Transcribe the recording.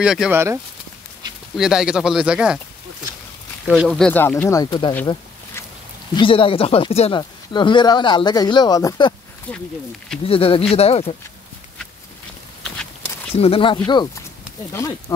उयो के भएर उयो दाईको चप्पल रहेछ क्या, त्यो बेल्चा हाल्दै थिएन त्यो दाईहरू त, विजय दाईको चप्पल रहेछ न। ल मेरो पनि हाल्दैको हिलो भन्दा। विजय दाई हो, चिन्नु हुँदैन माथिको।